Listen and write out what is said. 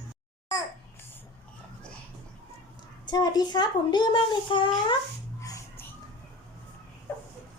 สวัสดีครับ ผมดื้อมากเลยครับ